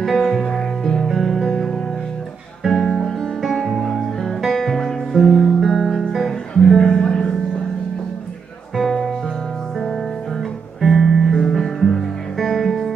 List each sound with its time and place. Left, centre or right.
0.0 s music: centre
2.6 s music: centre
6.8 s music: centre
10.8 s music: centre